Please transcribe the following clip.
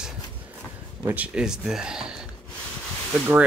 Which is the grill.